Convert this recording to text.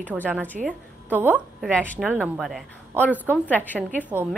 हो जाना चाहिए, तो वो रैशनल नंबर है और उसको हम फ्रैक्शन की फॉर्म में।